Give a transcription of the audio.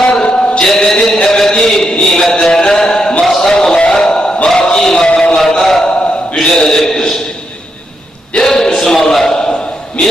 Cennetin ebedi nimetlerine mazhar olarak baki makamlarda yücelecektir. Değerli Müslümanlar,